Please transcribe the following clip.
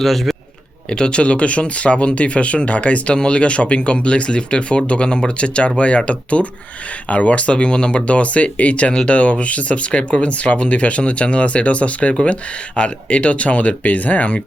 আসবে। এটা হচ্ছে location Srabanti fashion, Dhaka eastern Mallika shopping complex, লিফটের 4, দোকান নম্বর হচ্ছে 4/78। আর WhatsApp imo number দেওয়া আছে। এই চ্যানেলটা অবশ্যই সাবস্ক্রাইব করবেন। শ্রাবন্তী ফ্যাশনের চ্যানেল আছে, এটাও সাবস্ক্রাইব করবেন। আর এটা হচ্ছে আমাদের পেজ। হ্যাঁ, আমি